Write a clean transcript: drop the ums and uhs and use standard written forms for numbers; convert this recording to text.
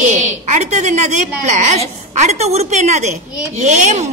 அடுத்தது என்னது? பிளஸ். அடுத்த உறுப்பு என்னது? ஏ.